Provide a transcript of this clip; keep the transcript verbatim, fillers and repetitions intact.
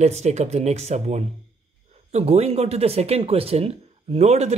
Let's take up the next sub one. Now going on to the second question, ನೋಡಿದ್ರೆ.